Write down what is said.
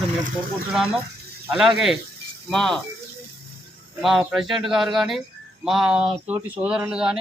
మేము కోరుకుంటున్నాము. అలాగే మా ప్రెసిడెంట్ గారు కానీ, మా తోటి సోదరులు కానీ.